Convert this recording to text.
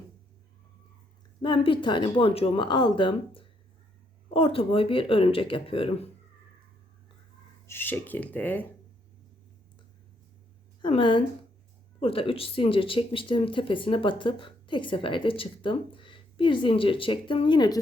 Ben bir tane boncuğumu aldım. Orta boy bir örümcek yapıyorum. Şu şekilde. Hemen burada 3 zincir çekmiştim. Tepesine batıp tek seferde çıktım. Bir zincir çektim. Yine